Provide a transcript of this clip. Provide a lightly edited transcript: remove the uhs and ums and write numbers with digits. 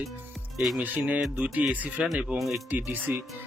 এই মেশিনে দুইটি এসি ফ্যান এবং একটি ডিসি।